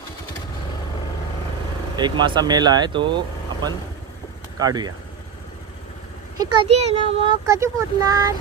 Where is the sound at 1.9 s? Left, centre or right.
Centre.